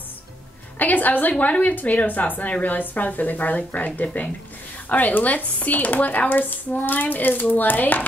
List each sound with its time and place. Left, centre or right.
0.7 s a woman's voice: left